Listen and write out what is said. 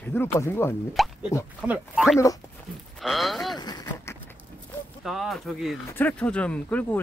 제대로 빠진 거 아니에요? 일단 카메라. 카메라? 나 저기 트랙터 좀 끌고.